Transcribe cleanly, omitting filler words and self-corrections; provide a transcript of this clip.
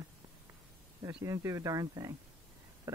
So she didn't do a darn thing. But